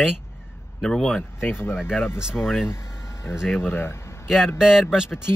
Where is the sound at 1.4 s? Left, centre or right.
Left.